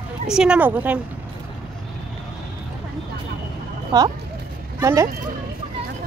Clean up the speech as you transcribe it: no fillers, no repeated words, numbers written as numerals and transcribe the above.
एसे नांबावगौ टाइम। हा मा होनदों?